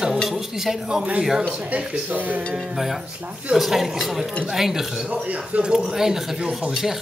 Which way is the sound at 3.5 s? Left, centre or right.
Centre.